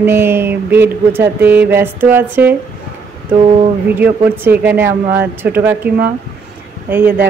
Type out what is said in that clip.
Bed গোছাতে ব্যস্ত আছে, তো ভিডিও করছে এখানে আমার ছোট কাকিমা। এই যে।